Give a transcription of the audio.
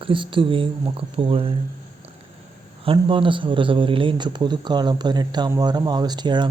கிறிஸ்துவே உமக்கு புகழ். அன்பான சகோதர சகோதரிகளே, இன்று பொதுக்காலம் 18ஆம் வாரம் ஆகஸ்ட் 7ஆம்.